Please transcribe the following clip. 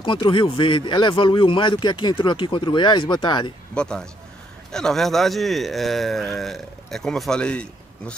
Contra o Rio Verde, ela evoluiu mais do que a que entrou aqui contra o Goiás? Boa tarde. Boa tarde. Na verdade, é como eu falei no